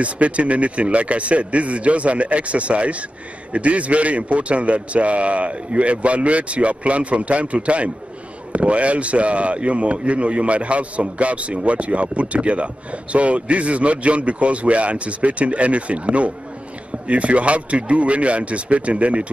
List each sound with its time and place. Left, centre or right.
0.0 s a man's voice: right